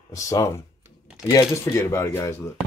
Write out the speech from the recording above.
Something. Yeah, just forget about it, guys. Look.